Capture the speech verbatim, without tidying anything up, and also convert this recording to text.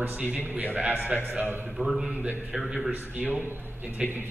Receiving. We have aspects of the burden that caregivers feel in taking